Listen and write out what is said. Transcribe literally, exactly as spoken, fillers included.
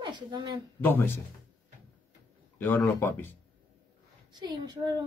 Meses también. Dos meses. Llevaron los papis. Sí, me llevaron.